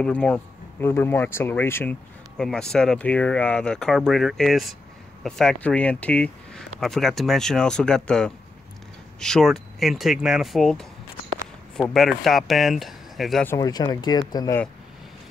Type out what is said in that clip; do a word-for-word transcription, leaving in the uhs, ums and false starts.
Bit more, a little bit more acceleration with my setup here. Uh, the carburetor is the factory N T. I forgot to mention, I also got the short intake manifold for better top end. If that's what you're trying to get, then the